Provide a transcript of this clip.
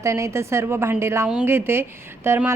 नाही तर सर्व भांडे लावून घेते. तर मला.